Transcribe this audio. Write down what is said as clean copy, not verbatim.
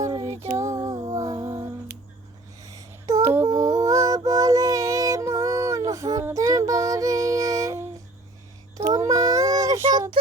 জোয়ার। তবুও বলে মন হাত বাড়িয়ে তোমার সাথে।